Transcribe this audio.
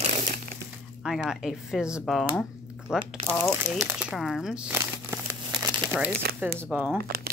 I got a Fizzball. Collect all 8 charms. Surprise Fizzball.